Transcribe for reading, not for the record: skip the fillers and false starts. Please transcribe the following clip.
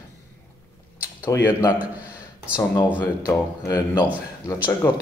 To jednak co nowy, to nowy. Dlaczego?